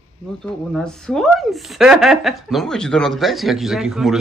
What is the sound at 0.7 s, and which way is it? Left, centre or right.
Speech, centre.